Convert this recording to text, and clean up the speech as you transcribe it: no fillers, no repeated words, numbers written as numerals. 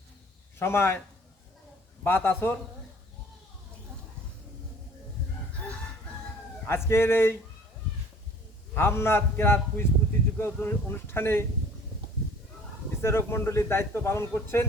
সময় বাদ আসর। আজকের এই হামনাত কেরাত কুইজ প্রতিযোগিতা অনুষ্ঠানে বিচারক মণ্ডলীর দায়িত্ব পালন করছেন।